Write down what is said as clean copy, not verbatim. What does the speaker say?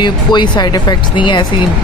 कोई side effects नहीं है ऐसी।